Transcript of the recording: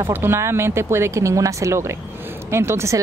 Desafortunadamente puede que ninguna se logre. Entonces el